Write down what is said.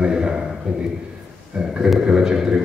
Majorana. Quindi credo che oggi andremo.